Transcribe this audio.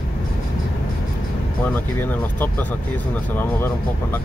Bueno, aquí vienen los topes, aquí es donde se va a mover un poco la